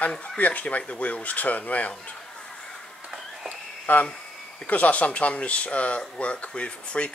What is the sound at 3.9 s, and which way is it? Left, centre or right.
Speech, left.